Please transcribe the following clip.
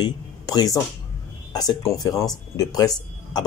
Présent à cette conférence de presse.